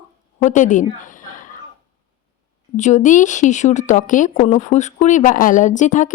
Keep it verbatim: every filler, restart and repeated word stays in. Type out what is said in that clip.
হতে দিন। যদি শিশুর ত্বকে কোনো ফুসকুড়ি বা অ্যালার্জি থাকে।